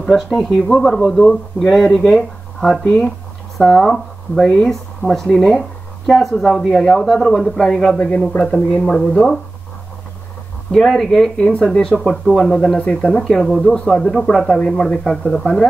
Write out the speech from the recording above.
ಪ್ರಶ್ನೆ ಹೀಗೂ ಬರ್ಬೋದು, ಗೆಳೆಯರಿಗೆ ಹಾತಿ, ಸಾಂಪ್, ಬೈಸ್, ಮಚ್ಲಿನೇ ಕ್ಯಾ ಸುಜಾವ್ ದಿಯಾ, ಯಾವುದಾದ್ರೂ ಒಂದು ಪ್ರಾಣಿಗಳ ಬಗ್ಗೆನೂ ಕೂಡ ತಮಗೆ ಏನು ಮಾಡ್ಬೋದು, ಗೆಳೆಯರಿಗೆ ಏನು ಸಂದೇಶ ಕೊಟ್ಟು ಅನ್ನೋದನ್ನ ಸಹಿತನು ಕೇಳ್ಬೋದು. ಸೊ ಅದನ್ನು ಕೂಡ ತಾವೇನು ಮಾಡ್ಬೇಕಾಗ್ತದಪ್ಪ ಅಂದ್ರೆ.